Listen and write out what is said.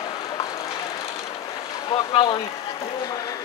Maak wel een.